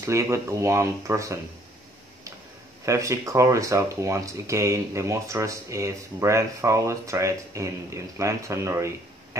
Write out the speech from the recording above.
Slipped 1%. PepsiCo result once again demonstrates its brand value threat in the inflationary.